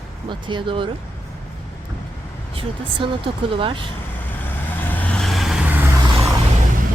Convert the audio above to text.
Batıya doğru. Şurada sanat okulu var.